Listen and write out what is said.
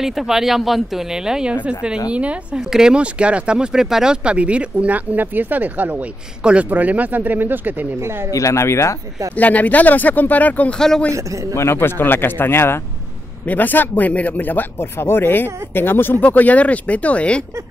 Li farà un bon túnel, eh? I amb les teranyines. Creemos que ahora estamos preparados para vivir una fiesta de Halloween, con los problemas tan tremendos que tenemos. ¿Y la Navidad? ¿La Navidad la vas a comparar con Halloween? Bueno, pues con la castañada. Me vas a... Bueno, por favor, ¿eh? Tengamos un poco ya de respeto, ¿eh?